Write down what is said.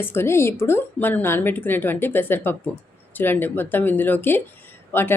వేసుకొని ఇప్పుడు మనం నానబెట్టుకునేటువంటి పెసరపప్పు చూడండి, మొత్తం ఇందులోకి వాటర్.